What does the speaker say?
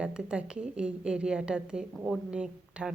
থাকি, এই এরিয়াটাতে অনেক ঠান্ডা।